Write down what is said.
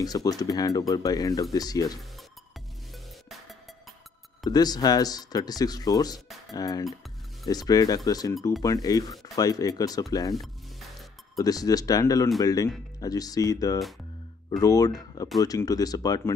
Supposed to be handed over by end of this year. So this has 36 floors and is spread across in 2.85 acres of land. So this is a standalone building. As you see, the road approaching to this apartment.